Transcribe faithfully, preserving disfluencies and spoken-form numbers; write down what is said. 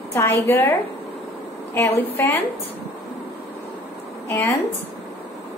Tiger, elephant, and